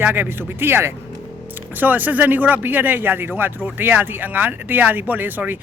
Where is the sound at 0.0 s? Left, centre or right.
Right.